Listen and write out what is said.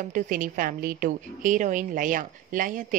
To cine family 2 heroine Laya. Laya.